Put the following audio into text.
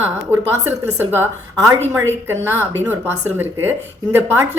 ஒரு பாசுரத்துல சொல்வா, ஆழிமழை கண்ணா அப்படின்னு ஒரு பாசுரம் இருக்கு. இந்த பாட்டுல.